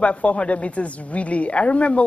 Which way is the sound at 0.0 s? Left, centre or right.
Left.